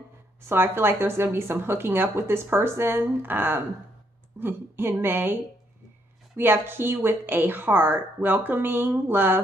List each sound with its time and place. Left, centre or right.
0.4 s speech: right